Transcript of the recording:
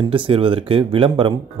சென்று சேர்வதற்கு விளம்பரம்.